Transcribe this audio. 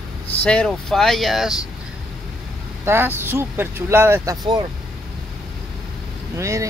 Cero fallas. Está súper chulada esta Ford. Miren.